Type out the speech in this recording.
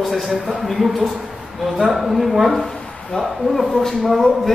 60 minutos nos da un igual a un aproximado de